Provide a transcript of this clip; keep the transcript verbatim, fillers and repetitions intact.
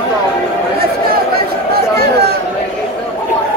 Let's go, Let's go.